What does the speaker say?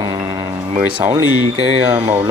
16 ly cái màu.